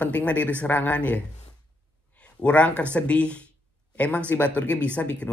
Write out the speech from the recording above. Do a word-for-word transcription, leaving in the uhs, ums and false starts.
Penting mah diri sorangan ya. Urang keur sedih, emang si batur ge bisa bikin.